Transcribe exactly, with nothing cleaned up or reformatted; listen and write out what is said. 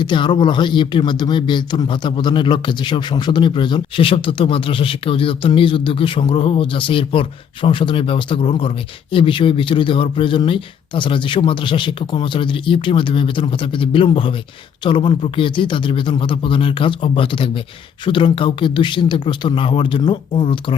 এতে আরও বলা হয়, ইএফটির মাধ্যমে বেতন ভাতা প্রদানের লক্ষ্যে যেসব সংশোধনী প্রয়োজন, সেসব তথ্য মাদ্রাসা শিক্ষা অধিদপ্তর নিজ উদ্যোগে সংগ্রহ ও যাচাইয়ের পর সংশোধনের ব্যবস্থা গ্রহণ করবে। এ বিষয়ে বিচলিত হওয়ার প্রয়োজন নেই। তাছাড়া যেসব মাদ্রাসা শিক্ষক কর্মচারীদের ইএফটির মাধ্যমে বেতন ভাতা পেতে বিলম্ব হবে, চলমান প্রক্রিয়াতেই তাদের বেতন ভাতা প্রদানের কাজ অব্যাহত থাকবে। সুতরাং কাউকে দুশ্চিন্তাগ্রস্ত না হওয়ার জন্য অনুরোধ করা।